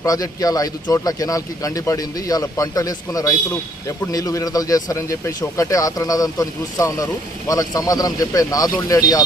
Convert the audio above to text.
ప్రాజెక్ట్కి ఇవాళ 5 చోట్ల కెనాల్కి గండిపడింది. ఇవాళ పంటలు వేసుకున్న రైతులు ఎప్పుడు నీళ్లు విడుదల చేస్తారని చెప్పేసి ఒకటే ఆత్రనాదంతో చూస్తూ ఉన్నారు. వాళ్ళకి సమాధానం చెప్పే నాదుడు లేడు. ఇవాళ.